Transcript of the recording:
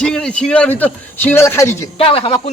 সিংড়ার ভিতর সিংড়া খাই দিছে। কে হামাক কোন?